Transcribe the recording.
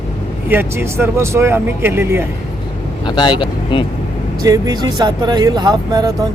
याची सर्व सोय आम्ही केलेली आहे. आता ऐका. JBG Satara hill half marathon.